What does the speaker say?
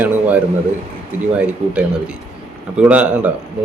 വാരുന്നത്, ഇത്തിരി വാരി കൂട്ടുകയാണ് അവർ. അപ്പോൾ ഇവിടെ കണ്ട.